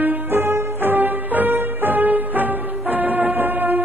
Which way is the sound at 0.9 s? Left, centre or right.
Right.